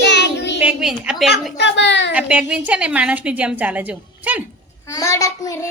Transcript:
Penguin. આ penguin છે ને, માણસની જેમ ચાલે, જો છે ને.